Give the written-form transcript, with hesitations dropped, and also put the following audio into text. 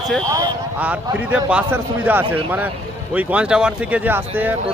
আর ফ্রিতে বাসের সুবিধা আছে, মানে ওই গঞ্জডাবার থেকে যে আসতে।